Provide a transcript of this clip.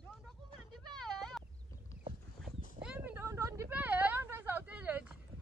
Ndokumbira ndipe heyo. Imi ndipe heyo ndoisa kutoilet.